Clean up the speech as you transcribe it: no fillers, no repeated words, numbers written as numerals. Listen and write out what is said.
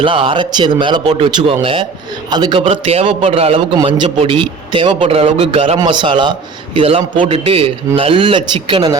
எல்லாம் அரைச்சி அது மேலே போட்டு வச்சுக்கோங்க. அதுக்கப்புறம் தேவைப்படுற அளவுக்கு மஞ்சள் பொடி, தேவைப்படுற அளவுக்கு கரம் மசாலா இதெல்லாம் போட்டுட்டு நல்ல சிக்கனை.